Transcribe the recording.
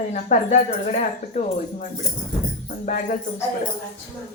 ಸರಿನಾ? ಪರ್ದಾದೊಳಗಡೆ ಹಾಕ್ಬಿಟ್ಟು ಇದು ಮಾಡಿಬಿಡು, ಒಂದು ಬ್ಯಾಗಲ್ಲಿ ತುಂಬಿಸ್ಬಿಡು.